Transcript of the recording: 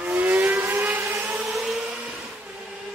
(no speech)